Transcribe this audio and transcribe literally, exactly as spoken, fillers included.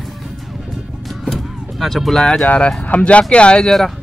अच्छा बुलाया जा रहा है, हम जाके आए जरा।